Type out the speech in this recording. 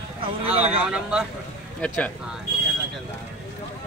हमारा नंबर। अच्छा। हाँ, ऐसा चल रहा है।